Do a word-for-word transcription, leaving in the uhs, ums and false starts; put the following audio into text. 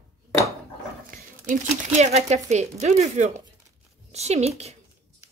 Une petite cuillère à café de levure chimique.